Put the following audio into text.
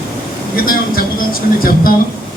మిగతా ఏమైనా చెప్పదలుచుకుని చెప్తాను.